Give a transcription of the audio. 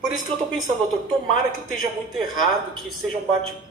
Por isso que eu estou pensando, doutor, tomara que eu esteja muito errado, que seja um bate.